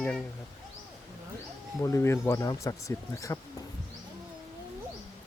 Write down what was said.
ยังนะครับ บริเวณบ่อน้ำศักดิ์สิทธิ์นะครับ